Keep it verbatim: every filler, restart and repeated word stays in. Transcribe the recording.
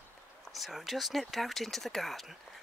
So I've just nipped out into the garden.